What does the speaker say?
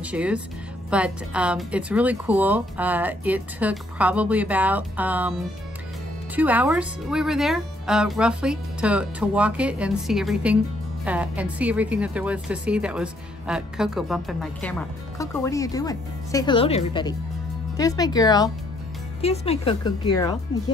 Shoes. But it's really cool. It took probably about 2 hours we were there, roughly, to walk it and see everything that there was to see. That was Coco bumping my camera. Coco, what are you doing? Say hello to everybody. There's my girl. There's my Coco girl.